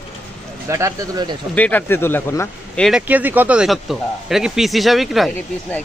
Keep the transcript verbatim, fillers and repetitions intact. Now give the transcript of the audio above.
Better তেঁতুল এটা সব। বেটার তেঁতুল এখন না? এটা কেজি কত দেয়? সত্য। হ্যাঁ। এটা কি পিস হিসাবে বিক্রি হয়? এটি পিস না।